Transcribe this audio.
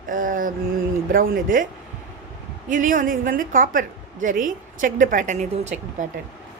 Brown இது. இதுலேயும் வந்து இது வந்து copper zari checked pattern, இதுவும் செக்டு பேட்டர்ன்.